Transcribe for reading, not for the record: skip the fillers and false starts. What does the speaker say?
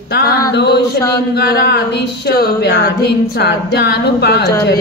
तान् दोषलिङ्गरादिश्च व्याधीन् साध्यानुपाचरेत्।